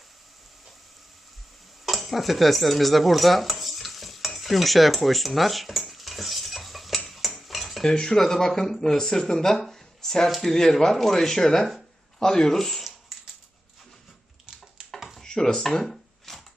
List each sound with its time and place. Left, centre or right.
1.8 s speech: centre
5.9 s stir: centre
7.9 s speech: centre
10.2 s speech: centre
10.5 s speech: centre
14.8 s a sound: centre
15.2 s dishes: centre
15.8 s a sound: centre